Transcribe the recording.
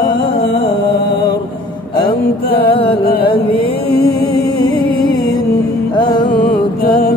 أنت الأمين، أنت.